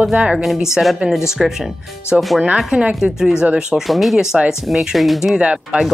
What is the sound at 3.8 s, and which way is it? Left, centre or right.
Speech, centre.